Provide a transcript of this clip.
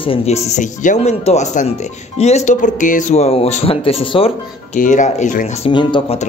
En 16, ya aumentó bastante. Y esto porque su antecesor, que era el Renacimiento